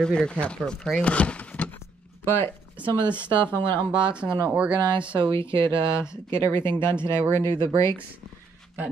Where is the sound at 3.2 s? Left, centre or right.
Left.